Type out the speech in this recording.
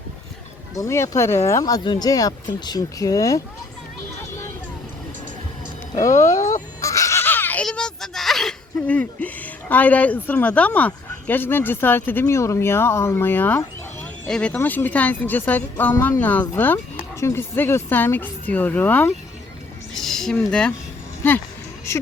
Bunu yaparım. Az önce yaptım çünkü. Hop. Aa, elimi ısırdı. Hayır hayır, ısırmadı ama gerçekten cesaret edemiyorum ya almaya. Evet ama şimdi bir tanesini cesaret edip almam lazım. Çünkü size göstermek istiyorum. Şimdi şu.